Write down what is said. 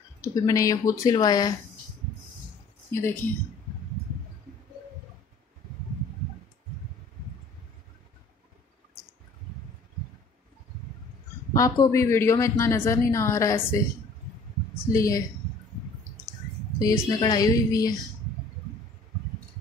तो फिर मैंने ये खुद सिलवाया है। ये देखिए, आपको भी वीडियो में इतना नज़र नहीं ना आ रहा ऐसे, इसलिए। तो ये इसमें कढ़ाई हुई हुई है।